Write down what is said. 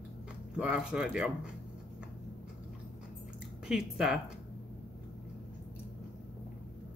What else should I do? Pizza.